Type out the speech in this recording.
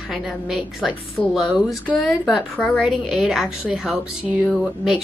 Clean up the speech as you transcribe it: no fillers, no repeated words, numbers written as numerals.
Kind of makes like flows good, but ProWritingAid actually helps you make